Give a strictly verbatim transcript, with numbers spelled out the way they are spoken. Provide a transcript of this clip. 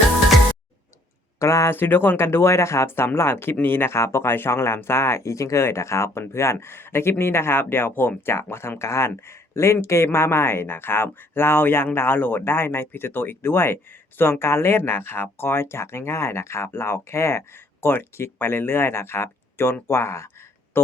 กราบสวัสดีทุกคนกันด้วยนะครับสำหรับคลิปนี้นะครับพวกเราช่องแรมซ่าอีกเช่นเคยนะครับเพื่อนๆในคลิปนี้นะครับ เดี๋ยวผมจะมาทำการเล่นเกมมาใหม่นะครับ เรายังดาวน์โหลดได้ใน Play Store อีกด้วย ส่วนการเล่นนะครับก็จะง่ายๆนะครับ เราแค่กดคลิกไปเรื่อยๆนะครับ จนกว่า